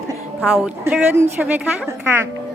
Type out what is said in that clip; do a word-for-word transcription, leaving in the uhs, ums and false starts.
เผ่าตรึนใช่ไหมคะค่ะ